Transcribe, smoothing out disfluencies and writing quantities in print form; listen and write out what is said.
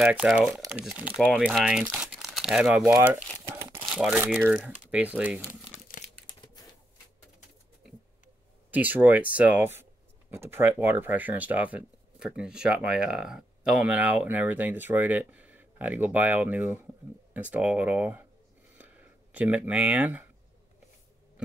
Backed out. I just been falling behind. I had my water heater basically destroy itself with the water pressure and stuff. It freaking shot my element out and everything, destroyed it. I had to go buy all new, install it all. Jim McMahon.